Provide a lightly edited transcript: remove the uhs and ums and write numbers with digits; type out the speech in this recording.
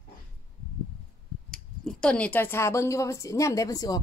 ต้นนี้จอยทาเบิ่งอยู่ว่ามันสิยามใดมันสิออก